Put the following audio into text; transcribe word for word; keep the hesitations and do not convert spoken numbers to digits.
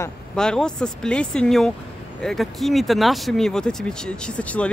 Бороться с плесенью какими-то нашими вот этими чисто человеческими.